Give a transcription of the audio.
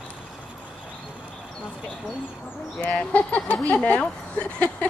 Nice bit of wind, probably. Yeah. We now.